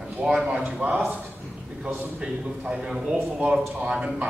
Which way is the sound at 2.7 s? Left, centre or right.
Centre.